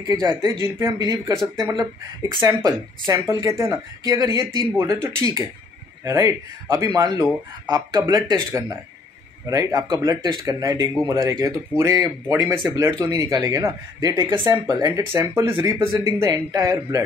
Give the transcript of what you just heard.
लेके जाते हैं जिन पे हम बिलीव कर सकते हैं, मतलब एक सैंपल, सैंपल कहते हैं ना कि अगर ये तीन बोल रहे तो ठीक है, राइट। अभी मान लो आपका ब्लड टेस्ट करना है, राइट, आपका ब्लड टेस्ट करना है डेंगू मलेरिया के लिए, तो पूरे बॉडी में से ब्लड तो नहीं निकालेंगे ना, they take a sample and that sample is representing the entire blood.